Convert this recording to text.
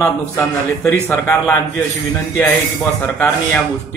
नुकसान झाले. तरी सरकारला आमची अशी विनंती आहे की बुवा सरकारने या गोष्टी.